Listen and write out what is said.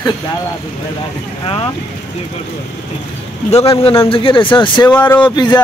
दोकानको नाम चाहिँ के रहेछ? सेवारो पिज्जा।